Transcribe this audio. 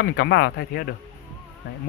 Mình cắm vào là thay thế là được. Đấy.